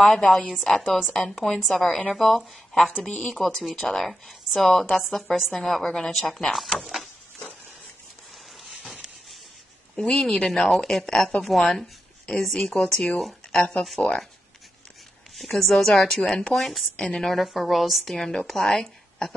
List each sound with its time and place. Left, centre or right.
0.2 s speech: left
0.5 s a woman's voice: centre
6.9 s a sound: centre
9.9 s a woman's voice: centre
15.3 s a woman's voice: centre
16.5 s a woman's voice: centre
17.4 s a woman's voice: centre